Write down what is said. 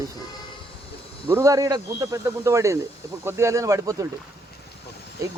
గురుగారు ఇక్కడ గుంత పెద్ద గుంత పడింది, ఇప్పుడు కొద్దిగా పడిపోతుంటే. ఈ.